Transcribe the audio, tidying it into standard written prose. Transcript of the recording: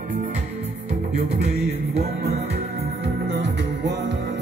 You're playing woman of the world.